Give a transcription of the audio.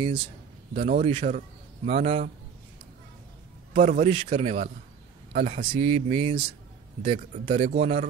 Means the nourisher, माना परवरिश करने वाला। Al Haseeb means the reckoner.